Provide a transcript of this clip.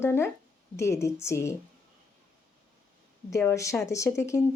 দানা দিয়ে দিচ্ছি। দেওয়ার সাথে সাথে কিন্তু।